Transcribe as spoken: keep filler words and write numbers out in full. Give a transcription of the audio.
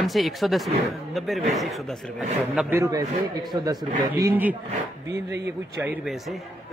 से एक सौ दस रुपये। नब्बे रुपये से एक सौ दस रुपये। अच्छा, नब्बे रुपये से एक सौ दस रुपये। Been ji? बीन रही है कोई चार रुपये से।